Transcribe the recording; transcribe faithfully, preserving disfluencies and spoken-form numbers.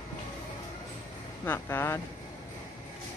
Not bad.